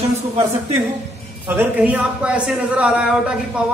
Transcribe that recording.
को कर सकते हो। अगर कहीं आपको ऐसे नजर आ रहा है आयोटा की पावर।